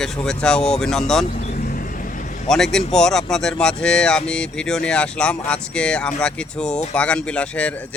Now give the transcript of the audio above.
শুভেচ্ছা ও অভিনন্দন। অনেকদিন পর আপনাদের মাঝে আমি ভিডিও নিয়ে আসলাম। আজকে আমরা কিছু বাগান বিলাসের যে